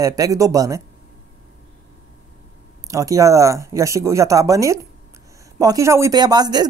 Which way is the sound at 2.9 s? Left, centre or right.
Centre.